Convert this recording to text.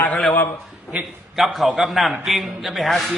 เขาแล้วว่าเฮ็ดกับข้าวกับน้ำเก่ง จะไปหาซื้อ